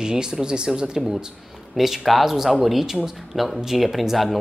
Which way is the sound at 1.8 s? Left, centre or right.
Centre.